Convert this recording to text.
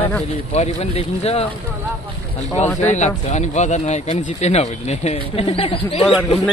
फेरि परी पनि देखिन्छ, अलिक अल्छी पनि लाग्छ। अनि बजारमा आएको नि चित्तै नबुझ्ने। बजार घुम्ने।